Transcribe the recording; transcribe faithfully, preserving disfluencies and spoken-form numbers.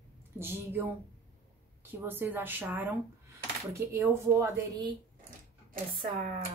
Digam o que vocês acharam, porque eu vou aderir essa.